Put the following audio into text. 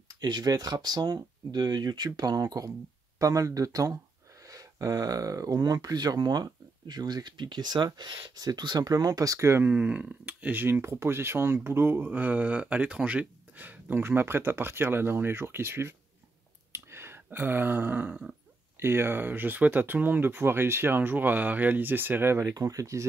Et je vais être absent de YouTube pendant encore pas mal de temps, au moins plusieurs mois. Je vais vous expliquer ça. C'est tout simplement parce que j'ai une proposition de boulot à l'étranger. Donc je m'apprête à partir là dans les jours qui suivent. Et je souhaite à tout le monde de pouvoir réussir un jour à réaliser ses rêves, à les concrétiser.